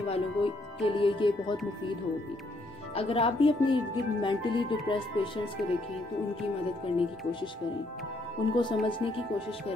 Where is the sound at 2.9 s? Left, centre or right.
Left.